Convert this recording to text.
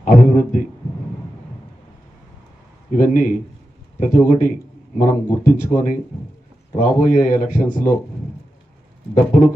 అభివృద్ధి ఇవన్నీ ప్రతి ఒక్కటి మనం గుర్తించుకొని రాబోయే ఎలక్షన్స్లో డబ్బులు.